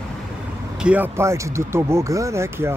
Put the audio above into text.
Aqui é a parte do tobogã, né? Que é